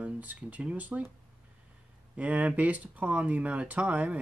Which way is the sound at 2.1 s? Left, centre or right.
Centre.